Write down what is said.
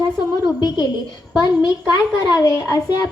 माझ्यासमोर उभी केली. पण मी काय करावे असे.